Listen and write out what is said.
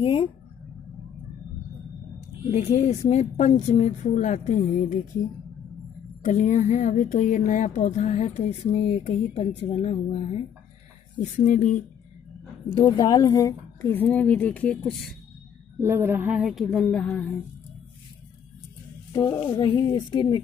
ये देखिए इसमें पंच में फूल आते हैं। देखिए कलियां हैं, अभी तो ये नया पौधा है तो इसमें एक ही पंच बना हुआ है। इसमें भी दो डाल है तो इसमें भी देखिए कुछ लग रहा है कि बन रहा है। तो रही इसकी।